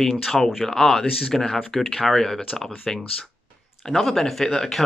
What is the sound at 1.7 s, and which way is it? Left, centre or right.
Speech, centre.